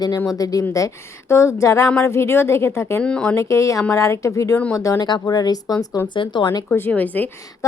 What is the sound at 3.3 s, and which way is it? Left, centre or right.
A woman's voice, left.